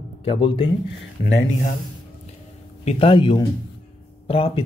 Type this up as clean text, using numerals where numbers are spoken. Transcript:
क्या बोलते हैं? नैनिहाल। पिता योम।